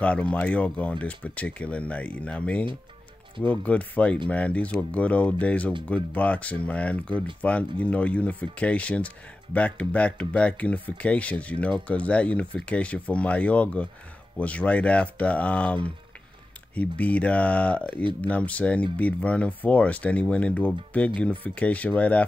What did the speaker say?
Mayorga on this particular night, you know what I mean? Real good fight, man. These were good old days of good boxing, man. Good fun, you know, unifications, back to back to back unifications, you know, because that unification for Mayorga was right after he beat, you know what I'm saying, he beat Vernon Forrest. Then he went into a big unification right after.